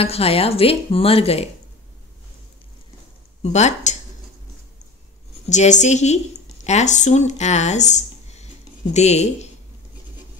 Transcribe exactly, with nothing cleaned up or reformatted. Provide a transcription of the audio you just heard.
खाया वे मर गए। बट जैसे ही, as soon as they.